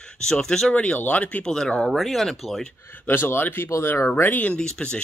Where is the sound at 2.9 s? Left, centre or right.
Left.